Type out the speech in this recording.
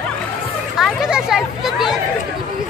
Arkadaşlar size deniz kızı gibi.